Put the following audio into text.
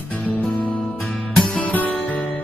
(no speech)